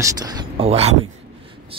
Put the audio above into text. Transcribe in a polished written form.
Just allowing.